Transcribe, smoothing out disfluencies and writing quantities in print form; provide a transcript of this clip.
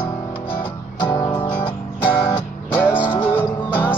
Westwood, my